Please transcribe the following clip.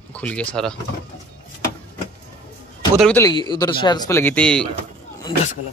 खुल गया सारा। उधर भी तो लगी, उधर शायद उस पर लगी थी 10 का।